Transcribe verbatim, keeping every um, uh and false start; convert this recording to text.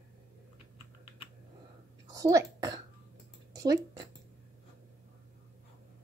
Click. Click.